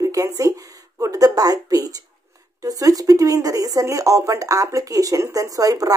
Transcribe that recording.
You can see, go to the back page. To switch between the recently opened applications, then swipe